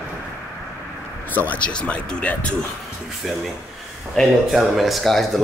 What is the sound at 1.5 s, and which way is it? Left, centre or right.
Speech, centre.